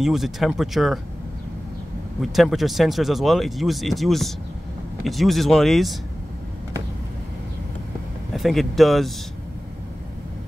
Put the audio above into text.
Use the temperature with temperature sensors as well. It uses one of these. I think it does.